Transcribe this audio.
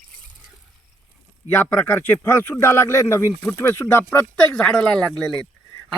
या प्रकारचे फळसुद्धा लागले, नवीन फुटवेसुद्धा प्रत्येक झाडाला लागलेले आहेत.